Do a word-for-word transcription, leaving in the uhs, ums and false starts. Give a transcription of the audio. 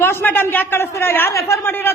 Post ಮಾರ್ಟಮ್ಗೆ ಯಾಕೆ ಕಳಿಸ್ತೀರಾ? ಯಾರು ರೆಫರ್ ಮಾಡಿರೋದು?